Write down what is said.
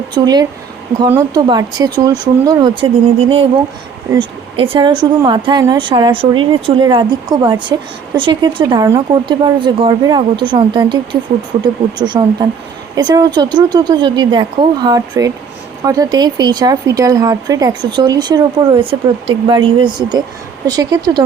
চুলের ঘনত্ব বাড়ছে, চুল সুন্দর হচ্ছে দিনে দিনে এবং এছাড়াও শুধু মাথায় নয়, সারা শরীরে চুলের আধিক্য বাড়ছে, তো সেক্ষেত্রে ধারণা করতে পারো যে গর্ভের আগত সন্তানটি একটি ফুটফুটে পুত্র সন্তান। এছাড়াও চতুর্থত যদি দেখো হার্ট রেট, অর্থাৎ FHR, fetal heart rate 140-এর ওপর রয়েছে প্রত্যেকবার ইউএসজিতে, তো সেক্ষেত্রে।